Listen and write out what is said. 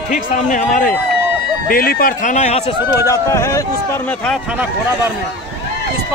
ठीक सामने हमारे बेलीपार थाना यहाँ से शुरू हो जाता है, उस पर मैं था थाना खोराबार में। इस